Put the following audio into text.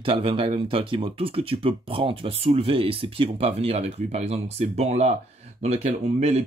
Tout ce que tu peux prendre, tu vas soulever et ses pieds vont pas venir avec lui. Par exemple, donc ces bancs-là dans lesquels on met les